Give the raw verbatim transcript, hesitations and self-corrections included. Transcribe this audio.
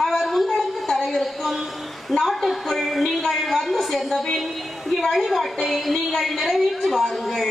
அவர் உங்களுக்கு தரவிருக்கும் நாட்டிற்குள் நீங்கள் வந்து சேர்ந்தபின் இவ்வழிபாட்டை நீங்கள் நிறைவேற்றி வாருங்கள்.